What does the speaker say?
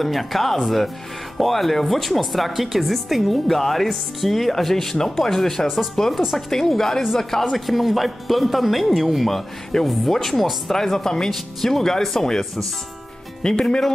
Da minha casa? Olha, eu vou te mostrar aqui que existem lugares que a gente não pode deixar essas plantas, só que tem lugares da casa que não vai planta nenhuma. Eu vou te mostrar exatamente que lugares são esses. Em primeiro